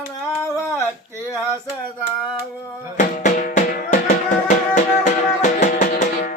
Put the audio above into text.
ಹೊಟ್ಟಿ ಹಸದಾವ.